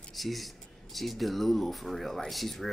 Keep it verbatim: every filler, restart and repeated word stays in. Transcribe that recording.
She's she's delulu for real. Like, she's real.